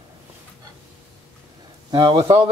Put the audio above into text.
Now with all